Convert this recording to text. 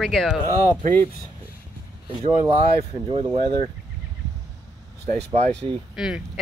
We go. Oh, peeps. Enjoy life. Enjoy the weather. Stay spicy.